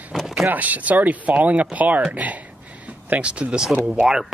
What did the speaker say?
Gosh, it's already falling apart thanks to this little water